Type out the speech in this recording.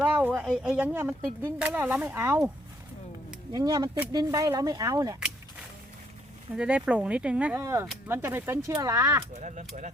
แล้วไอ้อย่างเงี้ยมันติดดินไปแล้วเราไม่เอา อย่างเงี้ยมันติดดินไปเราไม่เอาเนี่ย มันจะได้โปร่งนิดนึงนะ เออ มันจะไม่เป็นเชื้อรา สวยแล้วเริ่มสวยแล้ว